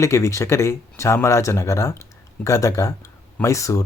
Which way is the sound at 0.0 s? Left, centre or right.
Left.